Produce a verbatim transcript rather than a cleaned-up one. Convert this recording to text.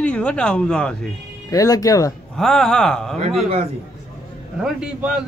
وڏا هوندا هئاسين. هيل ڪيو؟ ها ها. رنڊي بازي. رنڊي بازي.